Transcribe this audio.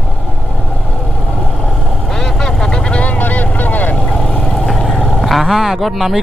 আহা, আগত নামি।